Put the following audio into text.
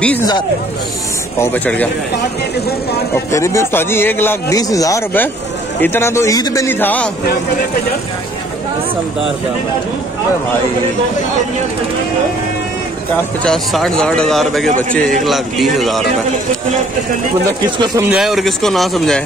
20,000 पाँव पे चढ़ गया। और फिर भी उस्ताद जी 1,20,000 रुपए, इतना तो ईद पे नहीं था। भाई 50-50 60-60 हजार रुपए के बच्चे 1,20,000 रुपए। मतलब किसको समझाए और किसको ना समझाए।